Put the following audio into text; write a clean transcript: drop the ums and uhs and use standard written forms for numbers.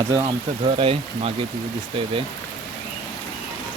आमचं घर आहे मागे तिथे दिसतंय ते.